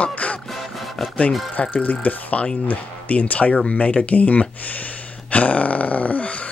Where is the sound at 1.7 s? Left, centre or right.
Left.